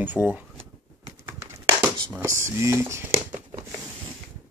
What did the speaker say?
For. It's my seat.